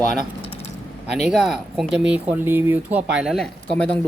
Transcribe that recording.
เนาะ อันนี้ก็คงจะมีคนรีวิวทั่วไปแล้วแหละ ก็ไม่ต้องดู